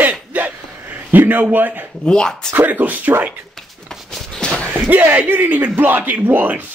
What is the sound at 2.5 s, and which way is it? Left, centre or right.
Speech, right.